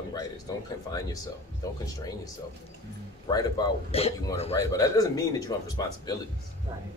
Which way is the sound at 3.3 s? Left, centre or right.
Centre.